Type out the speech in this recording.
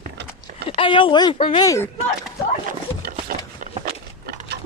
Hey, yo, wait for me!